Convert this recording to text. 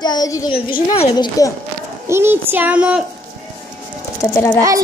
Ti devi avvicinare perché iniziamo. Aspettate, ragazzi.